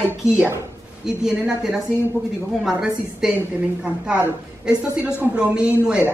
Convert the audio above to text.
IKEA. Y tienen la tela así un poquitico como más resistente, me encantaron. Estos sí los compró mi nuera.